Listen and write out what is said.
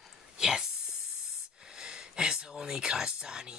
Yes! It's only Karsani.